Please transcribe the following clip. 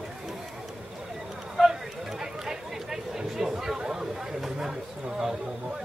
I can remember some of our warm-up.